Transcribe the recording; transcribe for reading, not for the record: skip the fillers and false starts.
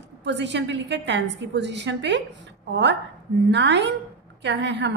Position पे लिखे? Tense की पोजीशन पे। और 9 क्या है?